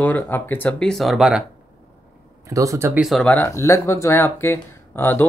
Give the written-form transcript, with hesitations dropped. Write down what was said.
और आपके 26 और 12, 226 और 12, लगभग जो है आपके 2।